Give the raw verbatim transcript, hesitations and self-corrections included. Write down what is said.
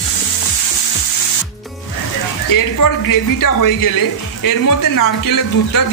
এরপর গ্রেভিটা হয়ে গেলে এর মধ্যে নারকেলের দুধটা।